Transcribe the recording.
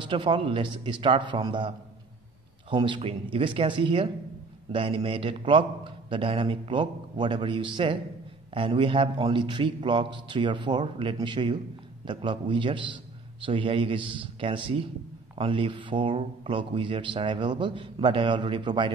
First of all, let's start from the home screen. You guys can see here the animated clock, the dynamic clock, whatever you say, and we have only three clocks, three or four. Let me show you the clock widgets. So here you guys can see only four clock widgets are available, but I already provided.